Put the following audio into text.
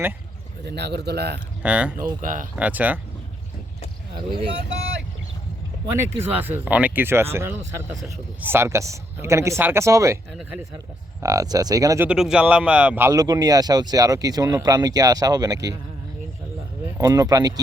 ওই যে নাগরদোলা, হ্যাঁ, নৌকা, আচ্ছা, আর ওই যে অনেক কিছু আছে। অনেক কিছু আছে। আমরা হলাম সার্কাসের শুধু। সার্কাস, এখানে কি সার্কাস হবে? এখানে খালি সার্কাস। আচ্ছা আচ্ছা, এখানে যতটুকু জানলাম ভাল্লুকও নিয়ে আসা হচ্ছে, আরো কিছু অন্য প্রাণী কি আসা হবে নাকি? হ্যাঁ হ্যাঁ, ইনশাল্লাহ হবে। অন্য প্রাণী কি?